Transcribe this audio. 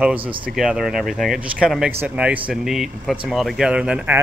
Hoses together and everything. It just kind of makes it nice and neat and puts them all together. And then